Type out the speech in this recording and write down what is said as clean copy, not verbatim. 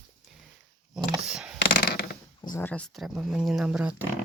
Ось. Зараз треба мені набрати.